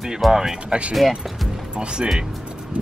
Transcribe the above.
Beat mommy. Actually, yeah. We'll see.